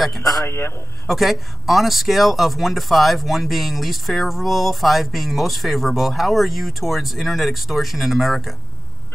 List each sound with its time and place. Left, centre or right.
0.2 s a man's voice: left
0.5 s a man's voice: left
1.0 s speech: centre